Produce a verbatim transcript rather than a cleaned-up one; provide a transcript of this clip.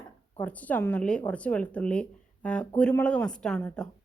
കുറച്ച് ചുമന്നുള്ളി, കുറച്ച് വെളുത്തുള്ളി, കുരുമുളക് മസ്റ്റാണ് കേട്ടോ.